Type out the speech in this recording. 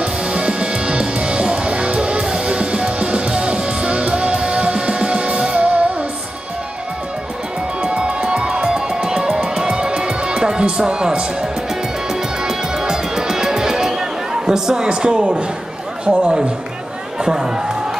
Thank you so much. The song is called Hollow Crown.